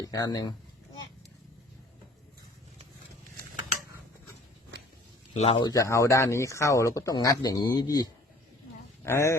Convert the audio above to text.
อีกด้านหนึ่ง เราจะเอาด้านนี้เข้าเราก็ต้องงัดอย่างนี้ดิ เออ